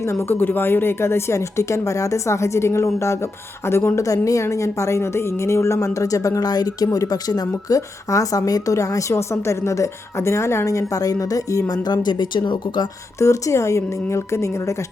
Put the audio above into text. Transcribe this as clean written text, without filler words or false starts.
നമുക്ക് ഗുരുവായൂർ ഏകാദശി അനുഷ്ഠിക്കാൻ വരാതെ സാഹചര്യങ്ങൾ ഉണ്ടാകും. അതുകൊണ്ട് തന്നെയാണ് ഞാൻ പറയുന്നത്, ഇങ്ങനെയുള്ള മന്ത്രജപങ്ങളായിരിക്കും ഒരു പക്ഷേ നമുക്ക് ആ സമയത്തൊരു ആശ്വാസം തരുന്നത്. അതിനാലാണ് ഞാൻ പറയുന്നത്, ഈ മന്ത്രം ജപിച്ചു നോക്കുക. തീർച്ചയായും നിങ്ങൾക്ക് നിങ്ങളുടെ